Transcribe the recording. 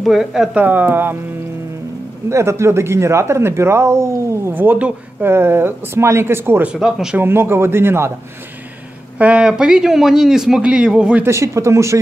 Этот ледогенератор набирал воду с маленькой скоростью, да, потому что ему много воды не надо. По-видимому, они не смогли его вытащить, потому что